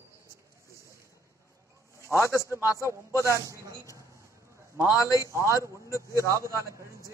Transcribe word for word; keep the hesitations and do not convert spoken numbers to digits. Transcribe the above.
August மாசம் ஒன்பதாம் தேதி மாலை ஆறு ஒண்ணுக்கு ராகுகாலம் கழிஞ்சு.